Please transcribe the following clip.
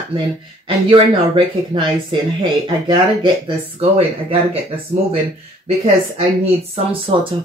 Happening, and you're now recognizing, hey, I gotta get this going, I gotta get this moving, because I need some sort of